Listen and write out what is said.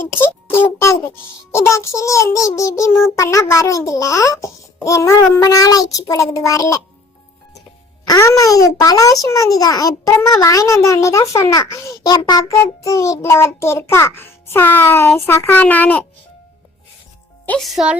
வச்சு கியூட்டா இருக்கு. இது ஆக்சுவலி வந்து இப்படி இப்படி மூவ் பண்ணா வரும். இதுல இன்னும் ரொம்ப நாள் ஆயிடுச்சு போல இருக்குது, வரல. ஆமா, இது பல வருஷமா இருந்துதான். அப்புறமா வாங்கிட்டு வந்தோடனே தான் சொன்னான். என் பக்கத்து வீட்டுல ஒருத்தி இருக்கா, சகா நானு. சொல்ல.